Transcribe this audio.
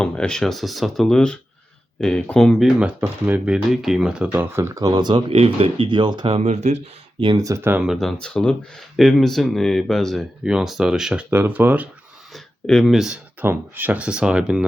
Tam əşyasız satılır. Kombi, mətbəx mebeli qiymətə daxil qalacaq. Ev də ideal təmirdir. Yenicə təmirdən çıxılıb. Evimizin bəzi nüansları, şərtləri var. Evimiz tam şəxsi sahibindən.